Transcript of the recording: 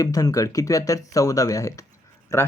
धनखड कितव्या? तर 14वे आहेत.